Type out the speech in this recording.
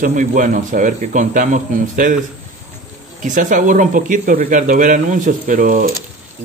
Es muy bueno saber que contamos con ustedes. Quizás aburra un poquito, Ricardo, ver anuncios, pero